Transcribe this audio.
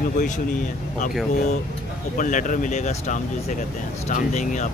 में कोई इशू नहीं है। आपको ओपन लेटर मिलेगा, स्टाम्प जिसे कहते हैं, स्टाम्प देंगे।